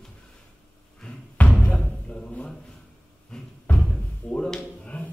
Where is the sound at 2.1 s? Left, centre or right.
Centre.